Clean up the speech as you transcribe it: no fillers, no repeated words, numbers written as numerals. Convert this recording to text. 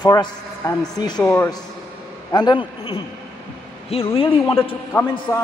Forests and seashores. And then he really wanted to come inside.